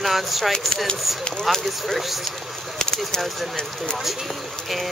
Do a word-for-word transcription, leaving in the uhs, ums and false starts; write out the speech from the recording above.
On strike since August first, two thousand thirteen, and